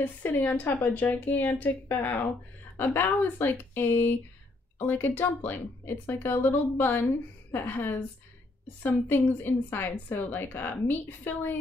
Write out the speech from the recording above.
Is sitting on top of a gigantic bao. A bao is like a dumpling. It's like a little bun that has some things inside. So like a meat filling.